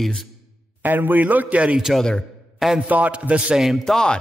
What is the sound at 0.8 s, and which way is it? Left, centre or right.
A man's voice, right.